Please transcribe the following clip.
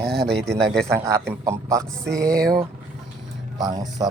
Ayan, ready na guys ang ating pampaksiw. Pang.